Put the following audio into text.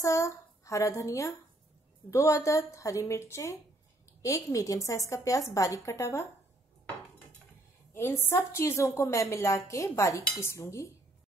सा हरा धनिया, 2 अदद हरी मिर्चें, एक मीडियम साइज का प्याज बारीक कटा हुआ। इन सब चीज़ों को मैं मिला के बारीक पीस लूँगी।